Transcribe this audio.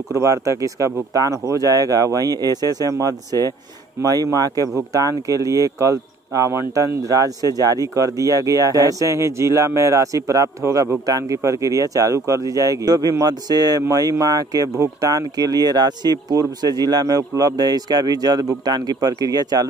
शुक्रवार तक इसका भुगतान हो जाएगा। वहीं SSM मद से मई माह के भुगतान के लिए कल आवंटन राज्य से जारी कर दिया गया है। जैसे ही जिला में राशि प्राप्त होगा भुगतान की प्रक्रिया चालू कर दी जाएगी। जो भी मद से मई माह के भुगतान के लिए राशि पूर्व से जिला में उपलब्ध है, इसका भी जल्द भुगतान की प्रक्रिया चालू।